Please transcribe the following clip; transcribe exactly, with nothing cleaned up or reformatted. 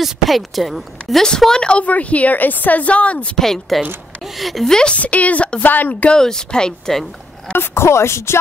Painting. This one over here is Cezanne's painting. This is Van Gogh's painting. Of course,